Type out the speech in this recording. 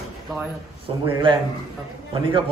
100ครับ สมบูรณ์แข็งแรง ครับ วันนี้ก็